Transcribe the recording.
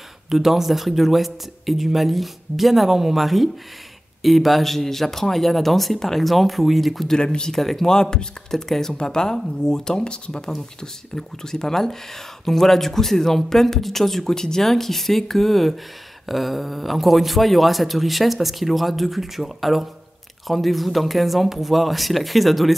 de danse d'Afrique de l'Ouest et du Mali bien avant mon mari. Et bah, j'apprends à Yann à danser, par exemple, où il écoute de la musique avec moi, plus que peut-être qu'avec son papa, ou autant, parce que son papa en écoute aussi pas mal. Donc voilà, du coup, c'est dans plein de petites choses du quotidien qui fait que, encore une fois, il y aura cette richesse parce qu'il aura deux cultures. Alors, rendez-vous dans 15 ans pour voir si la crise adolescente